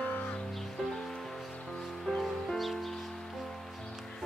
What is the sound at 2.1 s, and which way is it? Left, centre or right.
Music, centre.